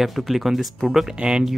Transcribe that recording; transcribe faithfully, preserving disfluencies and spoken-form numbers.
Have to click on this product and you